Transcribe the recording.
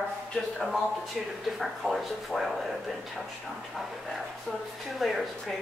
just a multitude of different colors of foil that have been touched on top of that. So it's two layers of paper.